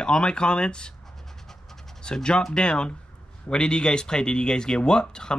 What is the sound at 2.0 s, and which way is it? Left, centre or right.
Speech, left.